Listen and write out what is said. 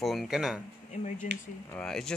Phone ka na. Emergency. It's just